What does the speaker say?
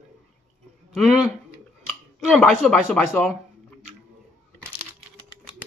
맛있어, 맛있어, 맛있어.